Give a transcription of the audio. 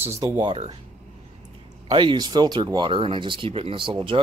This is the water. I use filtered water, and I just keep it in this little jug.